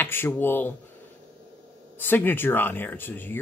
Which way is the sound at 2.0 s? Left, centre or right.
Left.